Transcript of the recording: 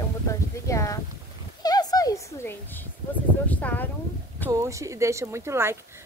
Um botão de ligar. E é só isso, gente. Se vocês gostaram, curte e deixa muito like.